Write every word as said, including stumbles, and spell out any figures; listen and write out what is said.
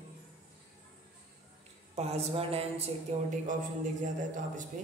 Password and security का option दिख जाता है, तो आप इस पर।